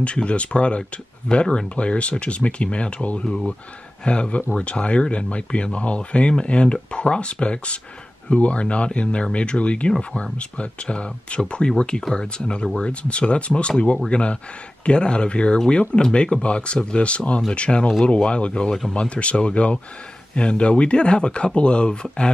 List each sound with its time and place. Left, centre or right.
0.0 s speech: left